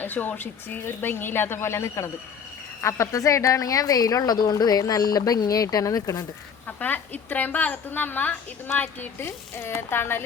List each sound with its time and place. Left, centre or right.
0.0 s a woman's voice: left
6.7 s speech: left